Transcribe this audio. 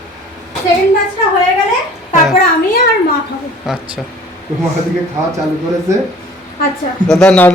Second ব্যাচটা হয়ে গেলে তারপরে আমি আর মা খাবো। আচ্ছা। তোমার দিকে খাওয়া চালু করেছে। আচ্ছা। দাদা।